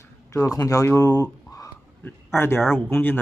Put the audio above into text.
这个空调有2.5公斤的。